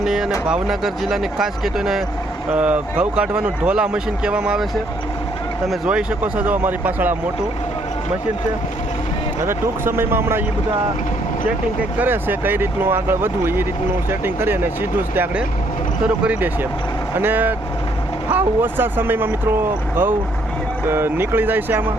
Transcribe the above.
અને ભાવનગર જિલ્લાની ખાસ કહેતો એને ઘઉં કાઢવાનું ઢોલા મશીન કહેવામાં આવે છે. તમે જોઈ શકો છો, જો અમારી પાછળ આ મોટું મશીન છે. હવે ટૂંક સમયમાં હમણાં એ બધા સેટિંગ કંઈક કરે છે, કઈ રીતનું આગળ વધવું એ રીતનું સેટિંગ કરી અને સીધું જ તે આગળ શરૂ કરી દેશે. અને આ ઓછા સમયમાં મિત્રો ઘઉં નીકળી જાય છે આમાં.